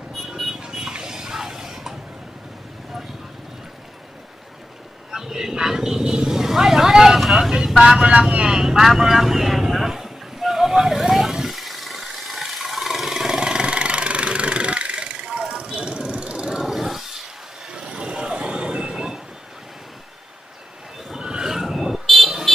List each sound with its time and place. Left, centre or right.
0.3 s a sound: centre
0.6 s a sound: centre
5.1 s vehicle: centre
7.5 s speech: centre
8.5 s vehicle: centre
15.4 s vehicle: centre
16.5 s vehicle: centre
17.6 s vehicle: centre
21.1 s vehicle: centre